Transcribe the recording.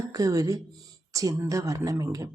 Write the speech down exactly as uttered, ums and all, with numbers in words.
ഒക്കെ ഒരു ചിന്ത വരണമെങ്കിൽ.